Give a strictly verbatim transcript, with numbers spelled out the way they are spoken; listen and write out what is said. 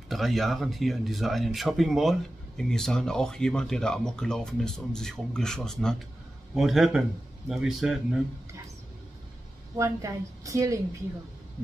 Drei Jahren hier in dieser einen Shopping Mall. In Isan auch jemand, der da amok gelaufen ist und sich rumgeschossen hat. What happened? Very sad, ne? Yes. One guy killing people.